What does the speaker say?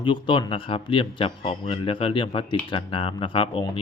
ยุคต้นนะครับเลี่ยมจับขอบเงินแล้วก็เลี่ยมพลาสติกกันน้ำนะครับองค์นี้